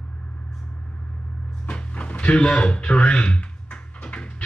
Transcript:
Too low, terrain.